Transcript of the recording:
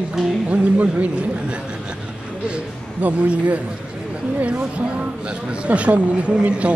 On est moi je vais. Dopodiché, non so, la chambre de.